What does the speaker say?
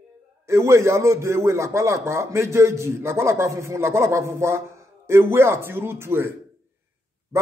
Ewé ìyálòde, ewé làpálàpá méjèèjì, làpálàpá funfun, làpálàpá pupa, ewé àti rúùtù ẹ̀.